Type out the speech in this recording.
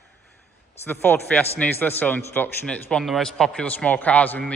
So the Ford Fiesta needs little introduction. It's one of the most popular small cars in the